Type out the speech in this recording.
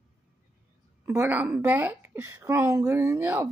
But I'm back stronger than ever.